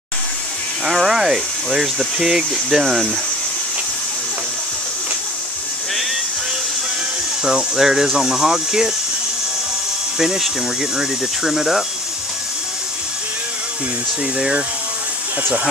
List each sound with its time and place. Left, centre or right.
0.8 s speech: centre
7.4 s speech: centre
10.1 s speech: centre